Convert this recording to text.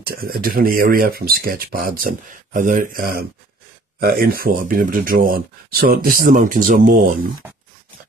A different area from sketch pads and other info I've been able to draw on. So this is the mountains of Mourne.